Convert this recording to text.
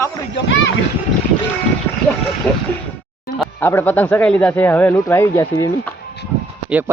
આપણે પતંગ સગાઈ લીધા છે, હવે લૂંટવા આવી ગયા છે. એક.